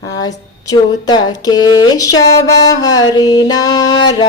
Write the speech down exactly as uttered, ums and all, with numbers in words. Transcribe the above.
Achyuta Keshava Harinarayana.